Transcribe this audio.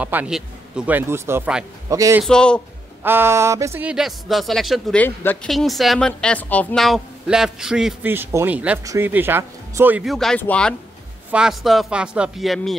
Panhead to go and do stir fry. Okay, so basically that's the selection today. The king salmon as of now left 3 fish only. Left 3 fish. So if you guys want, faster, faster PM me.